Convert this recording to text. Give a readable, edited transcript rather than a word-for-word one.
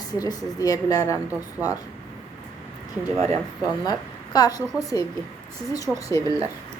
Əsirisiz deyə bilərəm dostlar. İkinci variant tutanlar. Qarşılıqlı sevgi. Sizi çox sevirlər.